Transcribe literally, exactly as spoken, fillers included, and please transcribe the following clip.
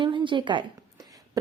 म्हणजे काय?